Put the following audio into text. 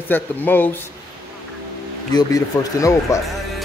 At the most, you'll be the first to know about it.